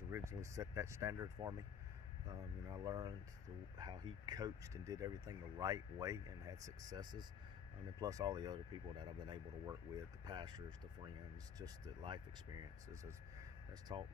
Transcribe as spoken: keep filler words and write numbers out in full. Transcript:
Originally set that standard for me. Um, you know, I learned the, how he coached and did everything the right way and had successes. Um, and plus all the other people that I've been able to work with, the pastors, the friends, just the life experiences has, has taught